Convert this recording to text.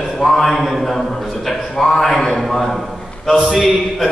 Decline in numbers, a decline in money. They'll see a